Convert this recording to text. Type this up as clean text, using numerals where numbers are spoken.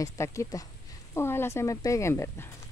Estaquitas. Ojalá se me peguen, ¿verdad?